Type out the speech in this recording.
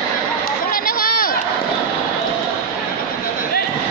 Cố lên Đức ơi.